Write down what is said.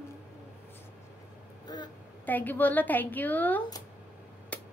Thank you बोल लो, thank you.